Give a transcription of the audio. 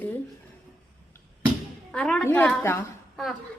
നീ എടുത്താ? ആ.